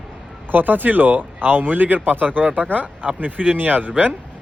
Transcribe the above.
কথা ছিল আওয়ামী লীগের পাচার করা টাকা আপনি ফিরে নিয়ে আসবেন।